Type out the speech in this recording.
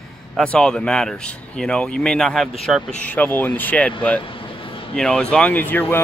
That's all that matters. You know, you may not have the sharpest shovel in the shed, but you know, as long as you're willing